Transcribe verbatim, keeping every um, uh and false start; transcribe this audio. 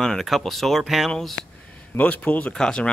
And a couple solar panels. Most pools would cost around